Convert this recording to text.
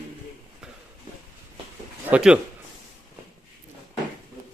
सक्यो।